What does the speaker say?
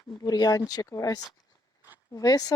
Бур'янчик весь висав.